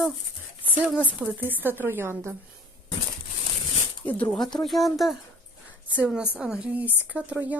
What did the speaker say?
Це у нас плетиста троянда. І друга троянда. Це у нас англійська троянда.